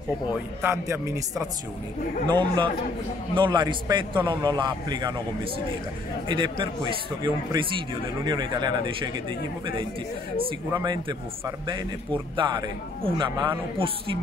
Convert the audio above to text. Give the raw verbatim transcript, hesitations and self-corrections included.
Poi tante amministrazioni non, non la rispettano, non la applicano come si deve, ed è per questo che un presidio dell'Unione Italiana dei Ciechi e degli Ipovedenti sicuramente può far bene, può dare una mano, può stimolare.